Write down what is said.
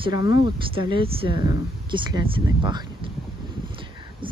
Все равно, вот представляете, кислятиной пахнет.